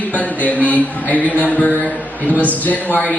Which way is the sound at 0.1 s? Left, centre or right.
Left.